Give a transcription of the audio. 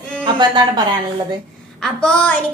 അപ്പൊ എന്താണ് പറയാനുള്ളത്? അപ്പോ എനിക്ക്